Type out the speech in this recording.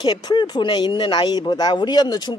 풀분에 있는 아이보다 우리 연노.